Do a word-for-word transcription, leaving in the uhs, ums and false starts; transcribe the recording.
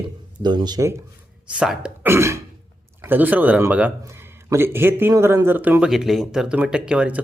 दोनशे साठ. तर दुसरं उदाहरण बघा. म्हणजे हे तीन उदाहरण जर तुम्ही बघितले तर तुम्ही टक्केवारीचं.